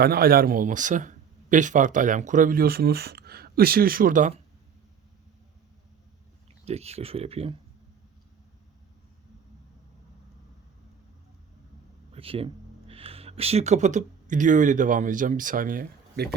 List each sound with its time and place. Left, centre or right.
0.0 s speech: right
6.7 s speech: right
12.1 s speech: centre